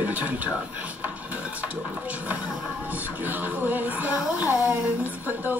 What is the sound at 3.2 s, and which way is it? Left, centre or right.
Speech, right.